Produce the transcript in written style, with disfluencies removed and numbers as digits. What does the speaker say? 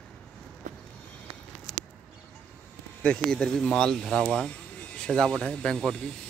देखिए इधर भी माल धरा हुआ है, सजावट है बैंक्वेट की।